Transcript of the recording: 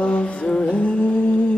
The rain.